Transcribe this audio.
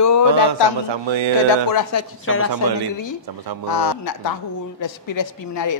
Datang sama-sama ya. Ke Dapur Rasa Citra Rasa Sama-sama, Lin. Negeri. Sama-sama. Nak tahu resipi-resipi menarik.